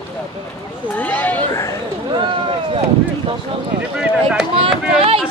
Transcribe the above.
Hey, kom aan, Thijs.